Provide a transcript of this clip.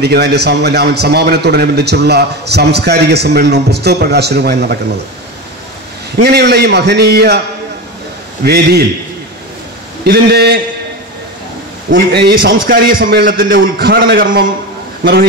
അതിന്റെ സമാപനത്തോടനുബന്ധിച്ചുള്ള സാംസ്കാരിക സമ്മേളനവും പുസ്തക പ്രകാശനവുമായി നടക്കുന്നത്. ഇങ്ങനെയുള്ള ഈ മഹനീയ വേദിയിൽ ഇതിന്റെ ഈ സാംസ്കാരിക സമ്മേളനത്തിന്റെ ഉദ്ഘാടന കർമ്മം നിർവഹിക്കുന്ന.